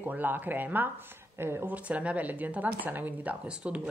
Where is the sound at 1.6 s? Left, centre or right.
Right.